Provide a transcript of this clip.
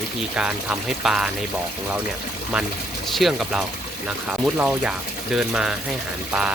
วิธีการทำให้ปลาในบ่อของเราเนี่ยมันเชื่องกับเรานะครับสมมติเราอยากเดินมาให้อาหารปลา